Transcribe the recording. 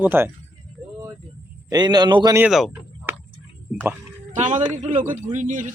কোথায়? এই নৌকা নিয়ে যাও। বাহ। তা আমাদেরকে একটু লোক ঘুরিয়ে নিয়ে এসো।